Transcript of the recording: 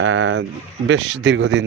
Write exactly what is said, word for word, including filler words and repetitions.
বেশ দীর্ঘদিন।